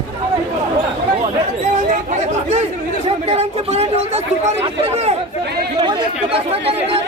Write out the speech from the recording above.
शेतकऱ्यांची मराठी होता सुपारी घेतलेली आहे. पोलीस सुद्धा सहकार्य.